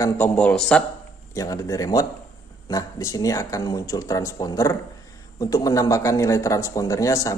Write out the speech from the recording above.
Tombol SAT yang ada di remote. Nah, di sini akan muncul transponder. Untuk menambahkan nilai transpondernya,